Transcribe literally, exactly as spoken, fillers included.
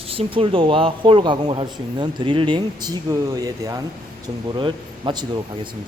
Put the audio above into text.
심플도와 홀 가공을 할 수 있는 drilling jig에 대한 정보를 마치도록 하겠습니다.